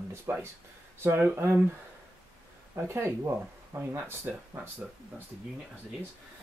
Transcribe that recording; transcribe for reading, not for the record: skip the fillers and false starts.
Displays. So okay, well, I mean that's the unit as it is.